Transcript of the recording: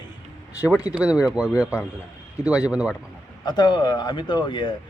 शेवट कितीपर्यंत वेळ पाहणार तुम्ही? किती वाजेपर्यंत वाट पाहणार? आता आम्ही तर.